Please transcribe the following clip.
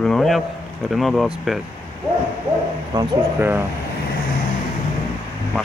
Нет, Рено 25. Французская.